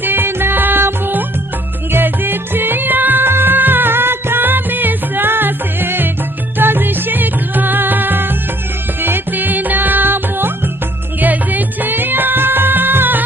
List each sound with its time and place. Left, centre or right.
0.0 s music: right